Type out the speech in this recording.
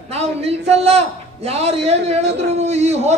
ನಾವು ನಿಲ್ಸಲ್ಲ. ಯಾರು ಏನು ಹೇಳಿದ್ರು ಈ ಹೋರಾಟ.